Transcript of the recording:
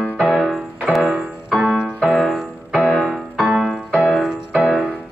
(no speech)